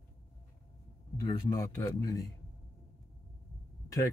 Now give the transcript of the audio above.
There's not that many.